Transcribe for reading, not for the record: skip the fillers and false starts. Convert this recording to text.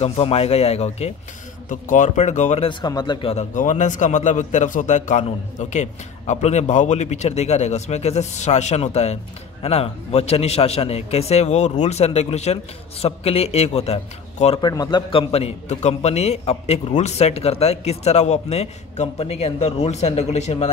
Confirm आएगा ही आएगा। Okay, तो कॉर्पोरेट गवर्नेंस का मतलब क्या होता है? गवर्नेंस का मतलब एक तरफ से होता है कानून। ओके, आप लोग ने बाहुबली पिक्चर देखा रहेगा, उसमें कैसे शासन होता है, है ना, वचनी शासन है, कैसे वो rules and regulation सबके लिए एक होता है। कॉर्पोरेट मतलब कंपनी, तो कंपनी अब एक रूल्स सेट करता है किस तरह वो अपने कंपनी के अंदर rules and regulation.